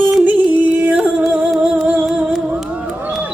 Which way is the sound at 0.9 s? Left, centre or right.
Centre.